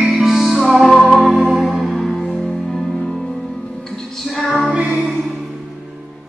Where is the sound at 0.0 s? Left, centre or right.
Centre.